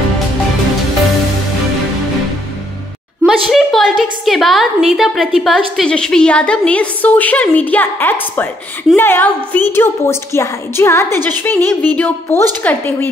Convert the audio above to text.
मछली पॉलिटिक्स के बाद नेता प्रतिपक्ष तेजस्वी यादव ने social media x पर नया वीडियो पोस्ट किया है। जी हां, तेजस्वी ने वीडियो पोस्ट करते हुए